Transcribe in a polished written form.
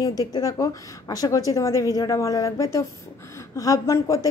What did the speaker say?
দেখতে থাকো, আশা করছি তোমাদের ভিডিওটা ভালো লাগবে। তো হাফ বান করতে।